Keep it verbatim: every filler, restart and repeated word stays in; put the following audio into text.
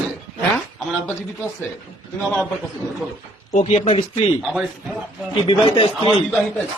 হ্যাঁ। আমার আব্বা জীবিত আছে, তুমি আমার আব্বার কাছে যাও, চলো। ও কি আপনার স্ত্রী? আমার স্ত্রী। কি বিবাহিতা স্ত্রী? আমার বিবাহিতা।